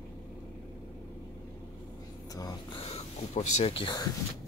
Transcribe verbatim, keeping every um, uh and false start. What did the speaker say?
Так, купа всяких.